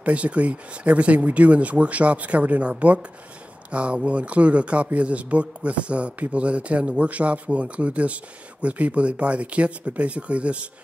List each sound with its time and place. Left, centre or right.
0.0 s speech: right